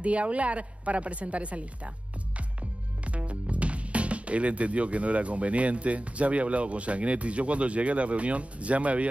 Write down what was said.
De hablar para presentar esa lista. Él entendió que no era conveniente, ya había hablado con Sanguinetti. Yo cuando llegué a la reunión ya me había